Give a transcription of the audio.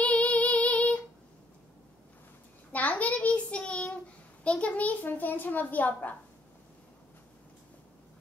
Now I'm going to be singing Think of Me from Phantom of the Opera.